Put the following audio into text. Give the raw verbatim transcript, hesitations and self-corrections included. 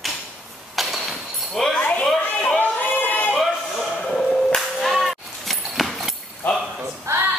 Push, push, push, push. Up.